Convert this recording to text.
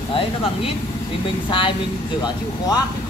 Đấy, nó bằng nhíp thì mình xài mình rửa chịu khó.